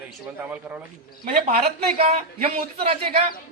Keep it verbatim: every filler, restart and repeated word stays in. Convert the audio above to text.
हिशोबाने तर आम्हाला करावं लागेल. मग हे भारत नाही का? हे मोदीचं राज्य आहे का?